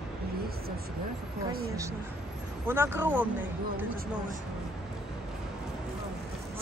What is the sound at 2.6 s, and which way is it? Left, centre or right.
Speech, centre.